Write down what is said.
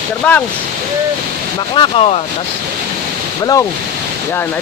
Sir Bangs! Makmak oh, tas balong. Yan.